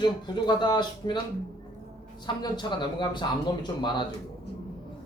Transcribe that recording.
좀 부족하다 싶으면 3년차가 넘어가면서 암놈이 좀 많아지고.